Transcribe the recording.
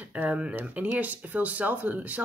En hier is veel zelf.